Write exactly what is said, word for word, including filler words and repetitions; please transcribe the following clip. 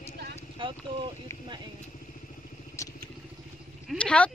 How to eat maing. How.